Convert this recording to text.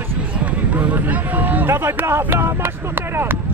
Dawaj Blacha, Blacha, masz to teraz!